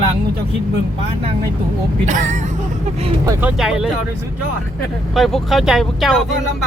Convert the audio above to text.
หลังเจ้าคิดเบิ่งป้านั่งในตู้อบพี่น้อง ค่อยเข้าใจเลย เจ้าได้สุดยอด ค่อยพวกเข้าใจพวกเจ้า เจ้าก็ลำบ